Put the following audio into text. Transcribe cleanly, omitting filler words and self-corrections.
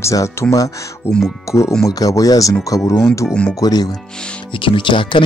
Byatuma umugabo yazinuka burundu umugore we. Ikintu cya kane.